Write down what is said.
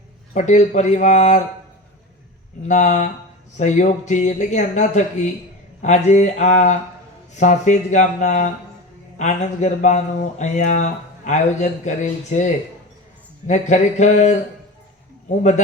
પટેલ પરિવારના સહયોગથી, એટલે કે એમના થકી આજે આ સાંસેજ ગામના આનંદ ગરબાનું અહીંયા આયોજન કરેલ છે. ને ખરેખર હું બધા.